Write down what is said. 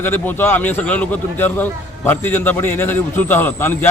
पोहोचा. आम्ही सगळे लोक तुमच्यावर भारतीय जनता पार्टी येण्यासाठी उत्सुक आहोत आणि ज्या.